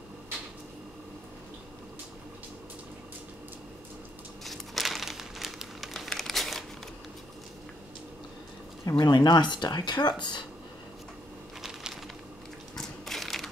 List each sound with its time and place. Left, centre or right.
4.5 s crumpling: centre
8.9 s speech: left
11.6 s a sound: centre
12.7 s crushing: centre